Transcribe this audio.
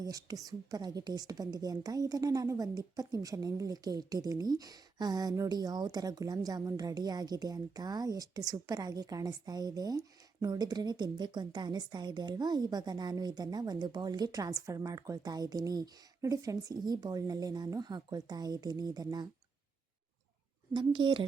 ಎಷ್ಟು ಸೂಪರಾಗಿ ಟೇಸ್ಟ್ ಬಂದಿದೆ ಅಂತ. ಇದನ್ನು ನಾನು ಒಂದು 20 ನಿಮಿಷ ನೆನೆಲಿಕ್ಕೆ ಇಟ್ಟಿದ್ದೀನಿ. ನೋಡಿ ಯಾವ ಥರ ಗುಲಾಬ್ ಜಾಮೂನ್ ರೆಡಿ ಆಗಿದೆ ಅಂತ, ಎಷ್ಟು ಸೂಪರಾಗಿ ಕಾಣಿಸ್ತಾ ಇದೆ. ನೋಡಿದ್ರೇ ತಿನ್ನಬೇಕು ಅಂತ ಅನಿಸ್ತಾ ಇದೆ ಅಲ್ವಾ? ಇವಾಗ ನಾನು ಇದನ್ನು ಒಂದು ಬೌಲ್ಗೆ ಟ್ರಾನ್ಸ್ಫರ್ ಮಾಡ್ಕೊಳ್ತಾ ಇದ್ದೀನಿ. ನೋಡಿ ಫ್ರೆಂಡ್ಸ್, ಈ ಬೌಲ್ನಲ್ಲೇ ನಾನು ಹಾಕ್ಕೊಳ್ತಾ ಇದ್ದೀನಿ ಇದನ್ನು. ನಮಗೆ.